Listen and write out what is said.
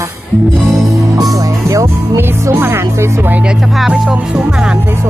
สวย เดี๋ยวมีซุ้มอาหารสวยๆ เดี๋ยวจะพาไปชมซุ้มอาหารส